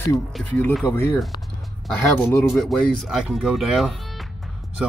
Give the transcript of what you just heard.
See, if you look over here, I have a little bit ways I can go down. So